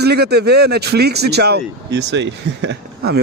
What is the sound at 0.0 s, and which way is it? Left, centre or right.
Speech, right.